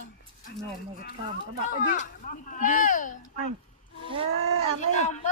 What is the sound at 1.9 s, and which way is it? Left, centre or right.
Speech, left.